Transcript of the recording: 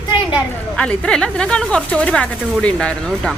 അല്ല, ഇത്രയല്ല, ഇതിനേക്കാളും കുറച്ച് ഒരു പാക്കറ്റും കൂടി ഉണ്ടായിരുന്നു കേട്ടോ.